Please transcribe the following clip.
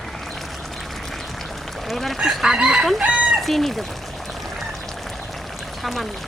এবার একটু স্বাদ মতন চিনি দেবো, সামান্য।